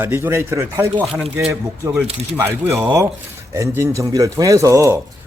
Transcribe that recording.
리조네이터를 탈거하는 게 목적을 두지 말고요. 엔진 정비를 통해서.